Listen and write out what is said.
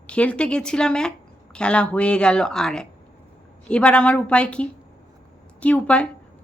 খেলতে গেছিলাম এক, খেলা হয়ে গেল আর এক। এবার আমার উপায় কি? কি উপায়?